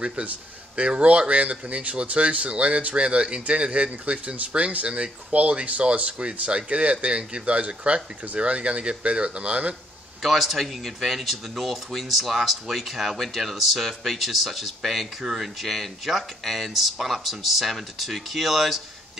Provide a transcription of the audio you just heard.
Rippers. They're right round the peninsula too, St Leonard's, round the Indented Head and Clifton Springs, and they're quality sized squid. So get out there and give those a crack because they're only going to get better at the moment. Guys taking advantage of the north winds last week went down to the surf beaches such as Bancoora and Jan Juc and spun up some salmon to 2 kilos.